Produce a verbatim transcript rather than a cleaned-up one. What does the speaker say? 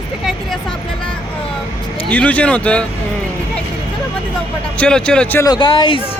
ते काहीतरी असं आपल्याला इल्युजन होतं. काहीतरी. चला, मध्ये जाऊ पटापट. चलो चलो चलो गाईज.